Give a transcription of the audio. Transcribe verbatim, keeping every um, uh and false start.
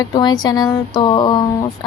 To my channel. তো।